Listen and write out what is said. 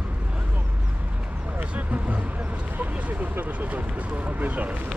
Obejrzałem.